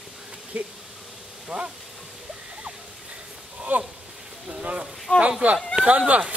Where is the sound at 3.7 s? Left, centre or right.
Right.